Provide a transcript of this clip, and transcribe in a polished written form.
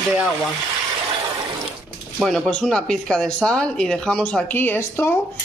De agua. Bueno, pues una pizca de sal y dejamos aquí esto.